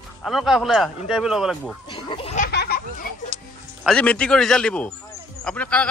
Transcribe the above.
আনৰ কাৰ ফালে ইণ্টাৰভিউ ল'ব লাগিব। আজি মেট্ৰিকৰ ৰিজাল্ট দিব, আপুনি কাৰ?